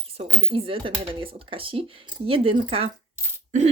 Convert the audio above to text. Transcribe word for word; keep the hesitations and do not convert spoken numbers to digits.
Są od Izy, ten jeden jest od Kasi. Jedynka.